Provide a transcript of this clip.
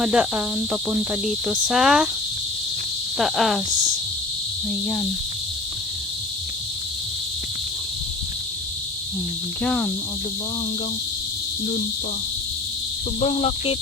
Daan papunta dito sa taas. Ayan. Ayan. O, diba? Hanggang dun pa. Sobrang laki.